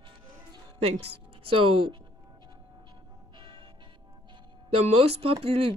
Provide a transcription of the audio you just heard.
Thanks. So, the most popular